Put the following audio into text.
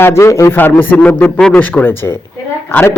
কাজে এই ফার্মেসির মধ্যে প্রবেশ করেছে। আরেকটা।